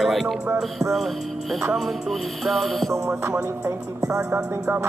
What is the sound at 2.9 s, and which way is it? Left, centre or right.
Music, right.